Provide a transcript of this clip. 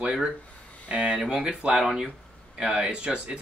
Flavor, and it won't get flat on you. It's